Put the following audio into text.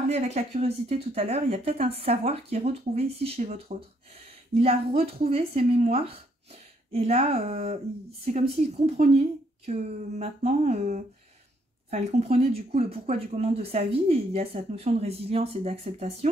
Avec la curiosité tout à l'heure, il y a peut-être un savoir qui est retrouvé ici chez votre autre. Il a retrouvé ses mémoires et là, c'est comme s'il comprenait que maintenant, enfin, il comprenait du coup le pourquoi du comment de sa vie. Et il y a cette notion de résilience et d'acceptation.